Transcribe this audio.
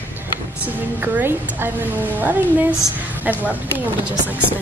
This has been great. I've been loving this. I've loved being able to just like spend